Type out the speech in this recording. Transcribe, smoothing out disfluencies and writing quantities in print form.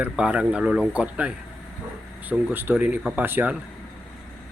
Parang nalulungkot na eh. Gustong gusto rin ipapasyal.